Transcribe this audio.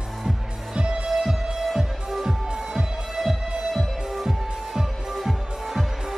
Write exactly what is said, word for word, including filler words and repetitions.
(no speech)